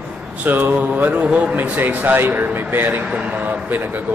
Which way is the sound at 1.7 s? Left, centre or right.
Right.